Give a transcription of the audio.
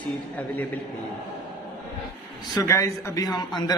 Seat available है। So guys अभी हम अंदर।